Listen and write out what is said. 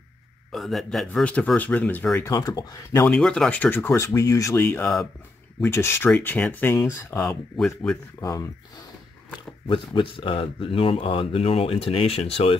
That verse-to-verse rhythm is very comfortable. Now, in the Orthodox Church, of course, we usually we just straight chant things with the normal intonation. So